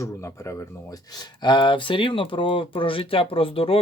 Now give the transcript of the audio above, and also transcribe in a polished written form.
Руна перевернулась. Все рівно про життя, про здоров'я.